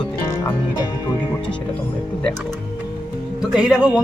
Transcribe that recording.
আমি এটাকে তৈরি করছি সেটা তোমরা একটু দেখো। তো এই দেখো।